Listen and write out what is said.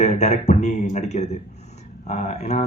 Direct பண்ணி நடிக்கிறது. ஏன்னா.